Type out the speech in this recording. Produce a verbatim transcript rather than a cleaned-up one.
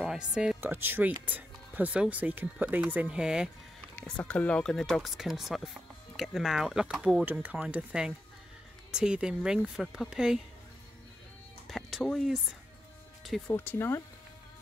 Prices. Got a treat puzzle, so you can put these in here. It's like a log and the dogs can sort of get them out, like a boredom kind of thing. Teething ring for a puppy. Pet toys, two forty-nine.